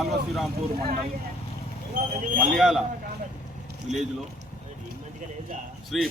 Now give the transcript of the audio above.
శ్రీరాంపూర్ మండల్ మల్యాల విలేజ్లో శ్రీ